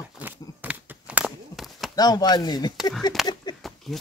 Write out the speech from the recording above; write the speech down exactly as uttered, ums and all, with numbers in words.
Dá um baile nele.